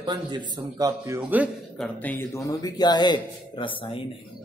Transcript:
अपन gypsum का उपयोग करते हैं। ये दोनों भी क्या है, रसायन है।